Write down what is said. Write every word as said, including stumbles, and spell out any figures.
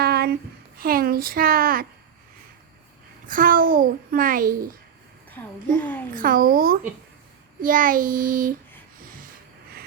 านแห่งชาติ เข้าใหม่ เขาใหญ่ เขาใหญ่